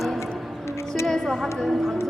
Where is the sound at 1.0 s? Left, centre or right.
Centre.